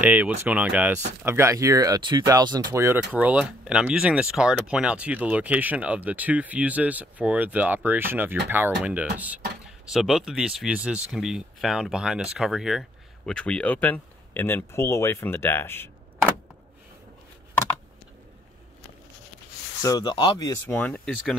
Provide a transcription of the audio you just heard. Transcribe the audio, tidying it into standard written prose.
Hey, what's going on, guys? I've got here a 2000 Toyota Corolla, and I'm using this car to point out to you the location of the two fuses for the operation of your power windows. So both of these fuses can be found behind this cover here, which we open and then pull away from the dash. So the obvious one is going